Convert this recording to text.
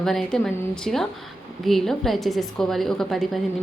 రవ్వనైతే మంచిగా గీలో ఫ్రై చేసేసుకోవాలి. ఒక 10-15.